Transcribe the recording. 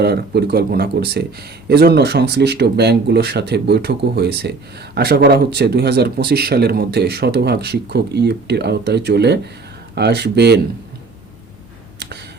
পরিকল্পনা করছে। এজন্য সংশ্লিষ্ট ব্যাংকগুলোর সাথে বৈঠকও হয়েছে। আশা করা হচ্ছে 2025 সালের মধ্যে শতভাগ শিক্ষক ইএফটির আওতায় চলে আসবেন।